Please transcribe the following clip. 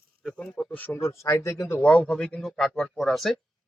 দেখুন কত সুন্দর, সাইড দিয়ে কিন্তু ওয়াও ভাবে কিন্তু কাটওয়ার্ক করা আছে।